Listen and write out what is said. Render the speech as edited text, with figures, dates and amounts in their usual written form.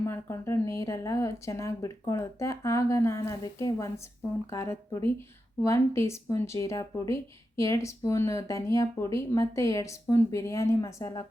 ಮಾಡಿಕೊಂಡ್ರೆ ನೀರೆಲ್ಲ ಚೆನ್ನಾಗಿ ಬಿಟ್ಕೊಳ್ಳುತ್ತೆ. ಆಗ ನಾನು ಅದಕ್ಕೆ 1 ಸ್ಪೂನ್ ಖಾರದ ಪುಡಿ, 1 ಟೀ ಸ್ಪೂನ್ ಜೀರಾ ಪುಡಿ, 2 ಸ್ಪೂನ್ ಧನಿಯಾ ಪುಡಿ ಮತ್ತು 2 ಸ್ಪೂನ್ ಬಿರಿಯಾನಿ ಮಸಾಲ.